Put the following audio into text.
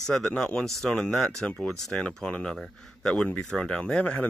Said that not one stone in that temple would stand upon another that wouldn't be thrown down. They haven't had